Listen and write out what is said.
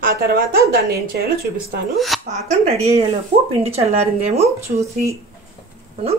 ఆ తర్వాత దాన్ని ఏం చేయాలో చూపిస్తాను. పాకం రెడీ అయ్యేలోపు పిండి చల్లారిందేమో చూసి మనం